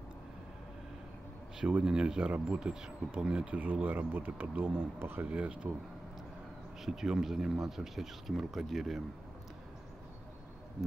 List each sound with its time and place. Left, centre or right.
1.6 s speech: centre; by 5.2 s right
5.3 s speech: centre
6.8 s speech: centre